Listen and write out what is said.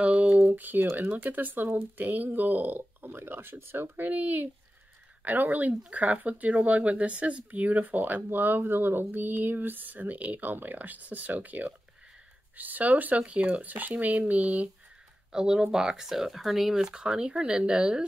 So cute. And look at this little dangle. Oh my gosh, it's so pretty. I don't really craft with Doodlebug, but this is beautiful. I love the little leaves and the eight. Oh my gosh, this is so cute. So, so cute. So she made me a little box. So her name is Connie Hernandez.